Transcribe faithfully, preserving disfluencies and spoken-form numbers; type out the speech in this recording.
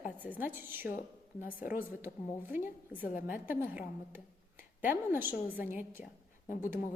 А це значить, що у нас розвиток мовлення з елементами грамоти. Тема нашого заняття: ми будемо.